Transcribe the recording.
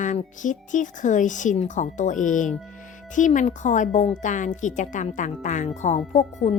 ามคิดที่เคยชินของตัวเอง ที่มันคอยบงการกิจกรรมต่างๆ ของพวกคุณ